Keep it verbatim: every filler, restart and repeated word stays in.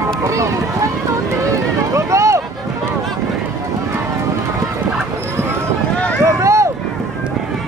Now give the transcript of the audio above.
Go, go! Go, go!